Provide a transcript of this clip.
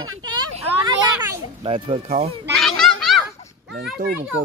ដែលធ្វើខុស នឹងទូបង្គំ។